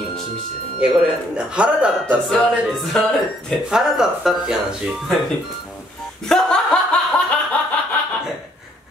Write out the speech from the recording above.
ちょっと見せて。いや、これ腹立ったって話。座れって座れって。腹立ったって話。何？